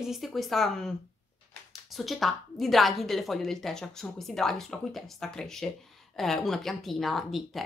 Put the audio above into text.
Esiste questa società di draghi delle foglie del tè, cioè sono questi draghi sulla cui testa cresce una piantina di tè.